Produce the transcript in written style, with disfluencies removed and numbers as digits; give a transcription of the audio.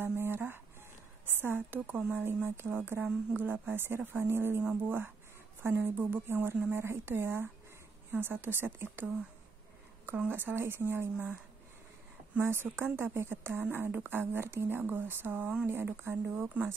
Merah 1,5 kg, gula pasir, vanili 5 buah, vanili bubuk yang warna merah itu ya, yang satu set itu, kalau nggak salah isinya 5. Masukkan tape ketan, aduk agar tidak gosong, diaduk-aduk.